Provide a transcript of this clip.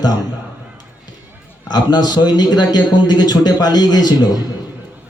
আপনার সৈনিকরা কে কোন দিকে ছুটে পালিয়ে গিয়েছিল?